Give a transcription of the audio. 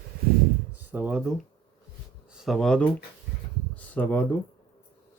2.25, 2.25, 2.25।